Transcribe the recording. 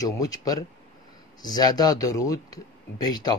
जो मुझ पर ज़्यादा दरूद भेजता।